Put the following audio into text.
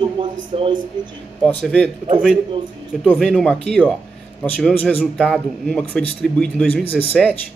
Oposição a esse pedido. Ó, você vê, eu tô vendo uma aqui, ó. Nós tivemos resultado, uma que foi distribuída em 2017.